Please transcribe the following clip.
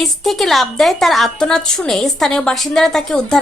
Bridge থেকে লাফ দেয়। তার আর্তনাদ শুনে স্থানীয় বাসিন্দারা তাকে উদ্ধার।